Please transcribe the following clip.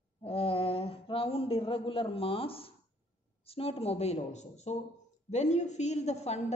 Round irregular mass, it's not mobile also. So when you feel the fundal